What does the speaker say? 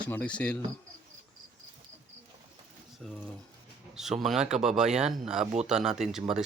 Si Maricel, no? So mga kababayan, naabutan natin si Maricel.